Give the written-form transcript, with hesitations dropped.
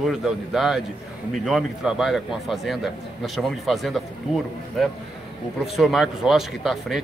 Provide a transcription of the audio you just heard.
Da unidade, o Milhome, que trabalha com a fazenda, nós chamamos de Fazenda Futuro, né? O professor Marcos Rocha, que está à frente.